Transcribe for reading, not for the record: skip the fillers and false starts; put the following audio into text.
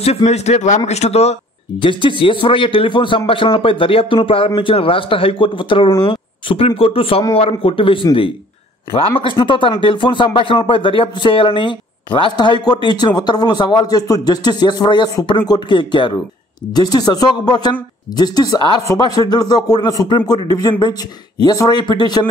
Chief magistrate రామకృష్ణతో justice Eshwaraiah telephone సంభాషణలపై దర్యాప్తును ప్రారంభించిన రాష్ట్ర హైకోర్టు ఉత్తర్వులను సుప్రీంకోర్టు సోమవారం కొట్టివేసింది. రామకృష్ణతో తన టెలిఫోన్ సంభాషణలపై దర్యాప్తు చేయాలని రాష్ట్ర హైకోర్టు ఇచ్చిన ఉత్తర్వులను సవాల్ చేస్తూ జస్టిస్ ఈశ్వరయ్య సుప్రీంకోర్టుకు ఎక్కారు. Justice Ashok Bhushan, justice R Subhash రెడ్డిలతో కూడిన supreme court division bench Eswaraiah petition.